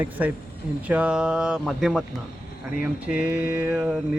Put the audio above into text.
नाईक साहेब यांच्या माध्यमातून आणि आमचे.